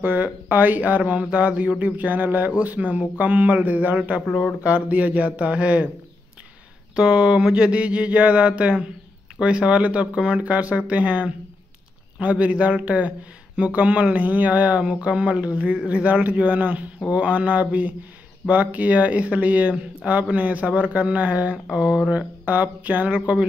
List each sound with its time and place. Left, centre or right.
0.0 s speech: right
7.0 s speech: right
21.6 s a sound: centre
22.4 s speech: right